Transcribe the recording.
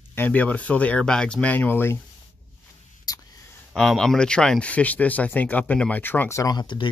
and be able to fill the airbags manually. I'm going to try and fish this, I think, up into my trunk so I don't have to dig.